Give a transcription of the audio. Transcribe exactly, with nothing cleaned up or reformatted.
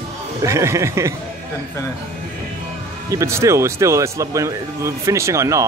Didn't finish. Yeah, but still, we're still, it's like when we're finishing or not.